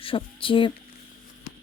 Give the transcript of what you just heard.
সবচেয়ে।